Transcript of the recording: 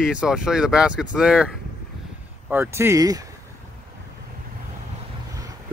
So I'll show you the baskets there. Our tea.